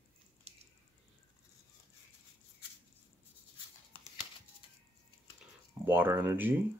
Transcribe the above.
Water Energy.